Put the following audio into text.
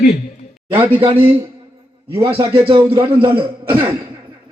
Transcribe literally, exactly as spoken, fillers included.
या ठिकाणी युवा शाखेचं उद्घाटन झालं.